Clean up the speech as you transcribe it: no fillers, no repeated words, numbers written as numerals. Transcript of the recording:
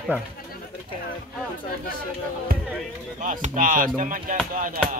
Pa. Basta, mangiando.